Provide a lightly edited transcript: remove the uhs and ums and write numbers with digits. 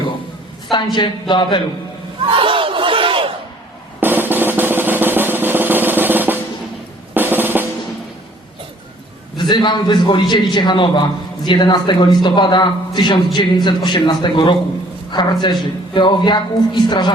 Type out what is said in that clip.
Stańcie do apelu. Wzywam wyzwolicieli Ciechanowa z 11 listopada 1918 roku, harcerzy, peowiaków i strażaków.